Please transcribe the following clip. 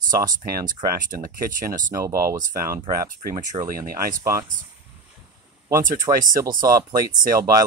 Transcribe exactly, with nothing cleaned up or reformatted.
Saucepans crashed in the kitchen. A snowball was found, perhaps prematurely, in the icebox. Once or twice Sybil saw a plate sail by.